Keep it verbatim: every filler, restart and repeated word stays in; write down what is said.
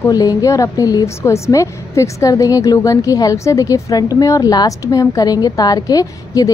को लेंगे और अपनी लीव्स को इसमें फिक्स कर देंगे ग्लूगन की हेल्प से। देखिए फ्रंट में और लास्ट में हम करेंगे तार के। ये।